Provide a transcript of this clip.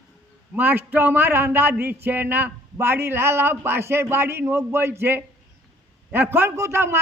Master আমার রান্দা দিচ্ছে না, বাড়ি লালা পাশের বাড়ি নোক বলছে। এখন কোথাও।